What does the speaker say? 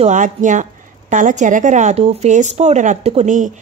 ఆజ్ఞ. తల చెరగరాదు, face powder అద్దుకుని.